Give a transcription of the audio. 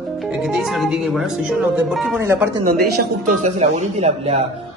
El que te dice lo que tiene que poner soy yo, no. ¿Por qué pones la parte en donde ella justo se hace la bonita y la?